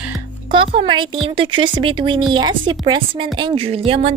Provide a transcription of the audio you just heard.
Coco Martin to choose between Yassi Pressman and Julia.